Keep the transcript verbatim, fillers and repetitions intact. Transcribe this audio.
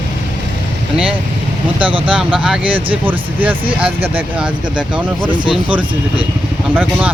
মানে মোদ্দা কথা, আমরা আগে যে পরিস্থিতি আছি, আজকে আজকে দেখানোর পরে সেম পরিস্থিতিতে আমরা কোনো।